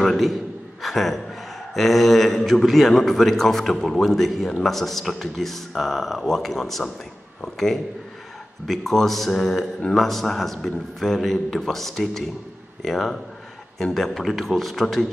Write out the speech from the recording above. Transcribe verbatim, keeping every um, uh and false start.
Uh, Jubilee are not very comfortable when they hear NASA strategists are working on something, okay? Because uh, NASA has been very devastating, yeah, in their political strategy.